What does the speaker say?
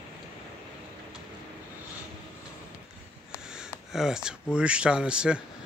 Evet, bu üç tanesi.